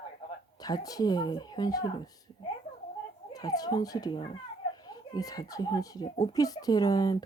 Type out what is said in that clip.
자취의 현실이었어요. 자취 현실이야. 이게 자취 현실이야. 오피스텔은.